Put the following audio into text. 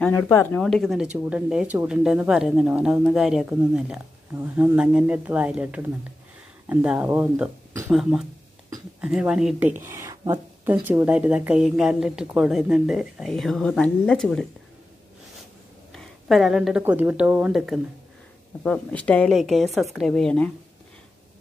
അവനോട് പറഞ്ഞുകൊണ്ടിരിക്കുന്നുണ്ട് ചൂടുണ്ടേ ചൂടുണ്ടേന്ന് പറയുന്നുണ്ട്. അവനതൊന്നും കാര്യമാക്കുന്നൊന്നുമില്ല. അവനൊന്നങ്ങനെ എടുത്ത് വായിലോട്ടിടുന്നുണ്ട്. എന്താവോ എന്തോ അങ്ങനെ പണി കിട്ടി. മൊത്തം ചൂടായിട്ട് ഇതാ കയ്യും കാലിലിട്ട് കുടയുന്നുണ്ട്. അയ്യോ നല്ല ചൂട്. ഇപ്പോൾ ഒരാളുണ്ടിട്ട് കൊതി വിട്ടോണ്ടിരിക്കുന്നു. അപ്പം ഇഷ്ടമായ ലൈക്ക് ചെയ്യുക, സബ്സ്ക്രൈബ് ചെയ്യണേ.